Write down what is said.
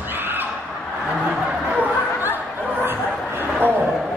โอ้